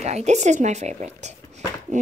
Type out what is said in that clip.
Guy. This is my favorite.